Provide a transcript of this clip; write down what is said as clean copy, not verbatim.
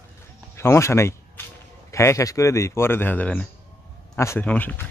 সমস্যা নেই, খাইয়ে শেষ করে দিই, পরে দেখা যাবে না। আছে সমস্যা।